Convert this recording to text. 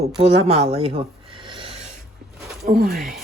Поламала його. Ой.